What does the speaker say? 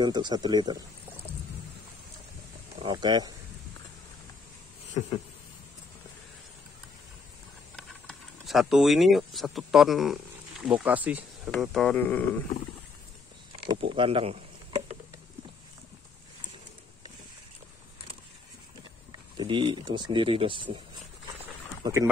Untuk 1 liter. Oke. Satu ini 1 ton bokashi, 1 ton pupuk kandang. Jadi hitung sendiri dosisnya. Makin